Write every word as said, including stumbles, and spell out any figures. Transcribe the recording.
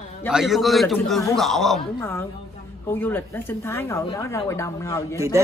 Ở dưới có cái chung cư Phú Thọ không? Đúng rồi. Khu du lịch nó sinh thái ngồi đó ra ngoài đồng ngồi vậy.